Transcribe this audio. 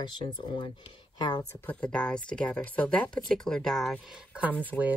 Questions on how to put the dies together. So that particular die comes with